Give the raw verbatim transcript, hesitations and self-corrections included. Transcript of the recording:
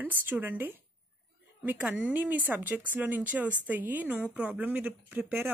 Friends చూడండి, మీకు అన్నీ మీ సబ్జెక్ట్స్లో నుంచే వస్తాయి, నో ప్రాబ్లం. మీరు ప్రిపేర్.